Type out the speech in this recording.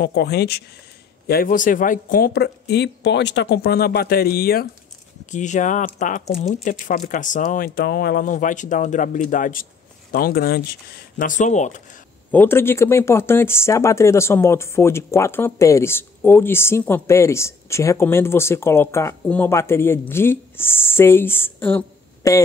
Concorrente. E aí você vai e compra e pode estar comprando a bateria que já está com muito tempo de fabricação, então ela não vai te dar uma durabilidade tão grande na sua moto. Outra dica bem importante, se a bateria da sua moto for de 4 amperes ou de 5 amperes, te recomendo você colocar uma bateria de 6 amperes.